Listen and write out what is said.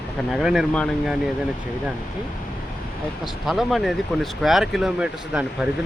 ఒక నగర నిర్మాణం కానీ ఏదైనా చేయడానికి ఆ యొక్క స్థలం అనేది కొన్ని స్క్వేర్ కిలోమీటర్స్ దాని పరిధిలో.